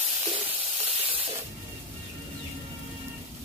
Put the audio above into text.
(no speech)